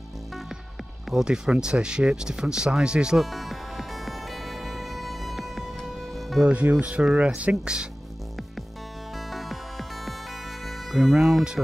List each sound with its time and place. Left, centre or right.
1.1 s speech: centre
3.3 s music: centre
6.4 s speech: centre
9.3 s music: centre
10.9 s speech: centre